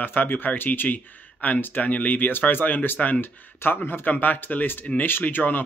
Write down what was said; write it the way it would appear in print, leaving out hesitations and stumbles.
Fabio Paratici and Daniel Levy. As far as I understand, Tottenham have gone back to the list initially drawn up